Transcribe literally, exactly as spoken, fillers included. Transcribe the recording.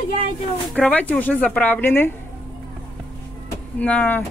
Кровати уже заправлены на.